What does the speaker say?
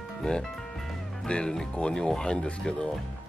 ね、レールにこう2本入るんですけど。